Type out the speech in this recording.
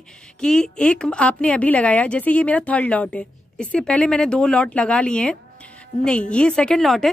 कि एक आपने अभी लगाया, जैसे ये मेरा थर्ड लॉट है, इससे पहले मैंने 2 लॉट लगा लिए हैं, नहीं ये सेकंड लॉट है।